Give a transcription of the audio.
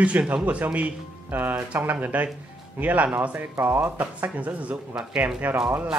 Như truyền thống của Xiaomi trong năm gần đây, nghĩa là nó sẽ có tập sách hướng dẫn sử dụng và kèm theo đó là.